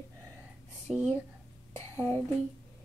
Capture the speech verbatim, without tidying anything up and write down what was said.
See Teddy.